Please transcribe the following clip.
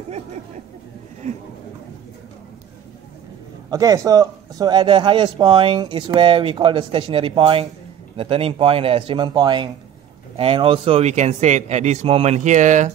Okay, so at the highest point is where we call the stationary point, the turning point, the extremum point, and also we can say at this moment here.